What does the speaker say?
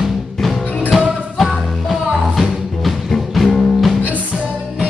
I'm gonna fight 'em off. 7.